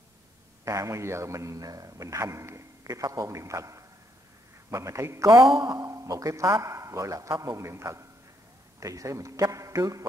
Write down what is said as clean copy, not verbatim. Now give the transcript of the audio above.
Bây giờ mình hành cái pháp môn niệm Phật mà mình thấy có một cái pháp gọi là pháp môn niệm Phật thì thấy mình chấp trước.